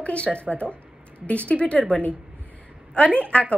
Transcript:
Stockist અથવા તો distributor બની અને આ.